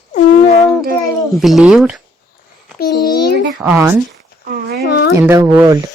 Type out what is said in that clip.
Believed Believed on on in the world.